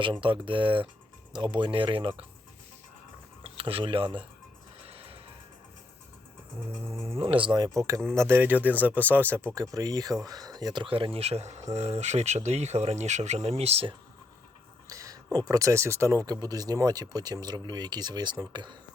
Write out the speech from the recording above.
Скажімо так, де обойний ринок Жуляни. Ну, не знаю, поки на 9 годин записався, поки приїхав. Я трохи раніше, швидше доїхав, раніше вже на місці. Ну, в процесі встановки буду знімати і потім зроблю якісь висновки.